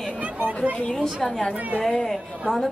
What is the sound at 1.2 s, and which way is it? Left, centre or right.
A man's voice, centre.